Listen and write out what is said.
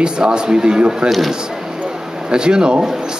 Us with your presence. As you know,